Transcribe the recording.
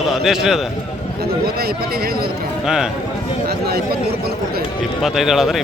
ಅದೆಷ್ಟು ರೀ ಅದು? ಅದು ಹೋದ 25 ಹೇಳಿದ್ವಿ ಅದಕ್ಕೆ. ಅದನ್ನ 23 ಬಂದು ಕೊಡ್ತೇವೆ. 25 ಹೇಳಾದ್ರೆ.